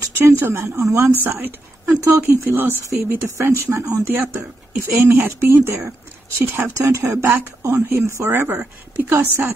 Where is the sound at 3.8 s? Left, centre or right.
Right.